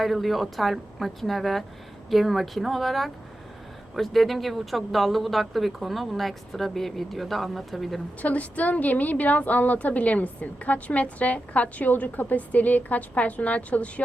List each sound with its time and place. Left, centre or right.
0.0 s speech: centre
8.2 s a woman's voice: left